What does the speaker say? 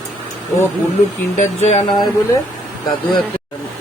ও পুল্লুর কিন্ডার জয় আনা হয় বলে দাদু একটা।